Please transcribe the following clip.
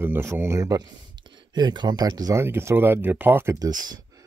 Than the phone here, but yeah, compact design. You can throw that in your pocket, this.